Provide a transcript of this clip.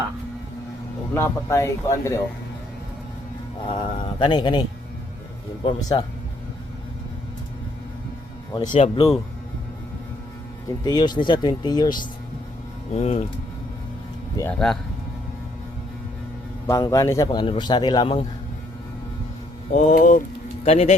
Ug napatay ko Andre oh. Ah, kani. Uniform isa. Ano siya blue. 20 years ni siya, 20 years. Di ara. Pang kuan ni siya, pang anniversary lamang. O kani.